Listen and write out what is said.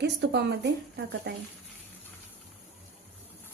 लगेच तुपामध्ये टाकत आहे.